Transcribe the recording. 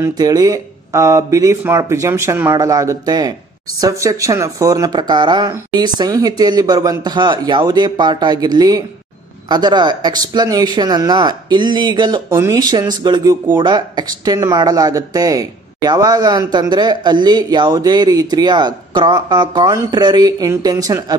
ಅಂತೇಳಿ belief presumption ಮಾಡಲಾಗುತ್ತೆ. Subsection 4ನ ಪ್ರಕಾರ ಈ ಸಂಹಿತೆಯಲ್ಲಿ ಬರುವಂತಹ ಯಾವುದೇ ಪಾರ್ಟ್ ಆಗಿರಲಿ, ಅದರ ಎಕ್ಸ್ಪ್ಲನೇಷನ್ ಅನ್ನ ಇಲ್ಲೀಗಲ್ ಒಮಿಷನ್ಸ್ಗಳಿಗೂ ಕೂಡ ಎಕ್ಸ್ಟೆಂಡ್ ಮಾಡಲಾಗುತ್ತೆ. ಯಾವಾಗ ಅಂತಂದ್ರೆ ಅಲ್ಲಿ ಯಾವುದೇ ರೀತಿಯ ಕಾಂಟ್ರರಿ ಇಂಟೆನ್ಷನ್.